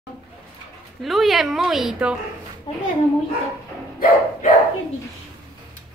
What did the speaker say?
Lui è Mojito. È vero, Mojito? Che dici?